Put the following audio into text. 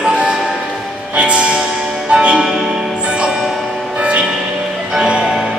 1、2、3、4、5。